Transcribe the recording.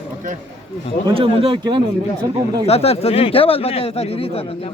ಒಂಚೂರು ಮುಂದೆ ಹೋಗಿ ಕಿರಣ್, ಒಂದು ಸ್ವಲ್ಪ ಮುಂದೆ ಹೋಗಿ. Sir sir sir, ನಿಮ್ಮ ಕೇಬಲ್ ಬರ್ತಾ ಇದೆ ಸರ್, ಇರಿ ಸರ್.